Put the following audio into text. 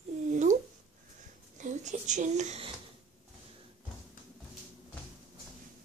Nope. No kitchen.